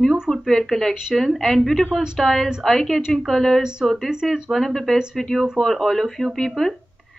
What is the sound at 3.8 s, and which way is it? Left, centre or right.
A woman's voice, centre.